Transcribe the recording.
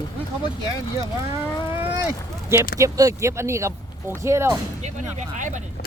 เขาบ่แจกเดียวไว้ เก็บเก็บเออเก็บอันนี้กับโอเคแล้ว เก็บอันนี้ไปขายป่ะนี่